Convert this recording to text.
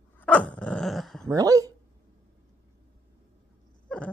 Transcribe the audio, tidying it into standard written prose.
Really?